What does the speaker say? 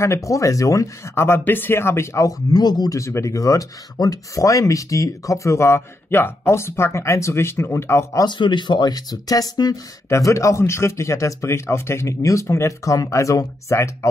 Keine Pro-Version, aber bisher habe ich auch nur Gutes über die gehört und freue mich, die Kopfhörer ja auszupacken, einzurichten und auch ausführlich für euch zu testen. Da wird auch ein schriftlicher Testbericht auf techniknews.net kommen, also seid